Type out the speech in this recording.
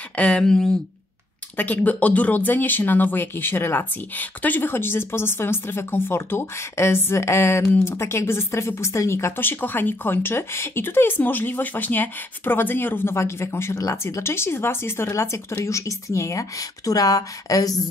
Tak jakby odrodzenie się na nowo jakiejś relacji. Ktoś wychodzi poza swoją strefę komfortu, tak jakby ze strefy pustelnika. To się, kochani, kończy i tutaj jest możliwość właśnie wprowadzenia równowagi w jakąś relację. Dla części z Was jest to relacja, która już istnieje, która